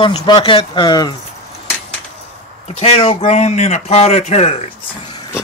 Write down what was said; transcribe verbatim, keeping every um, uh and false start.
Bucket of potato grown in a pot of turds.